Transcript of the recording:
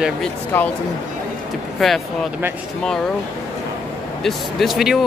The Ritz-Carlton to prepare for the match tomorrow. This video